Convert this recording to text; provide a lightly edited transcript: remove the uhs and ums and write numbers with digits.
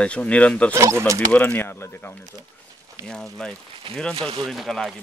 छौँ। निरन्तर सम्पूर्ण विवरण यहाँहरूलाई देखाउनेछौँ। यहाँहरूलाई निरन्तर जोडिनका लागि।